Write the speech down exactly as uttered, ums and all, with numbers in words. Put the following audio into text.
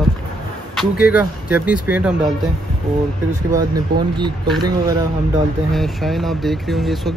To के का Japanese paint हम डालते हैं और फिर उसके बाद निप्पॉन की कवरिंग वगैरह हम डालते हैं। शाइन आप देख रहे होंगे इस वक्त।